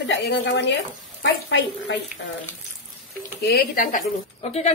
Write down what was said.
Sedap ya kawan-kawan ya. Pahit, pahit, pahit. Okey, kita angkat dulu. Okey kan.